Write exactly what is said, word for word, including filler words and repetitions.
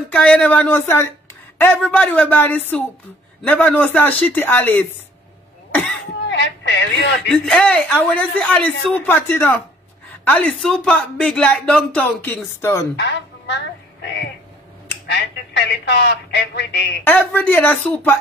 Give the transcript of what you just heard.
Because you never know, sir. Everybody will buy the soup. Never know, sir, shitty Alice. I tell you. This hey, I want to see Alice soup pot, you know. Alice soup pot big like downtown Kingston. Have mercy. And she sell it off every day. Every day the soup pot.